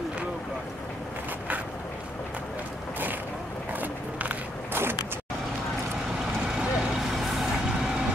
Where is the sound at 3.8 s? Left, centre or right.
Right.